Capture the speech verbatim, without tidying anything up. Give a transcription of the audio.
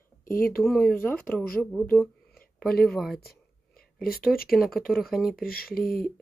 И думаю, завтра уже буду поливать. Листочки, на которых они пришли,